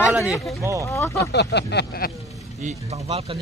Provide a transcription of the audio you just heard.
A ni maw? I tlangval kan.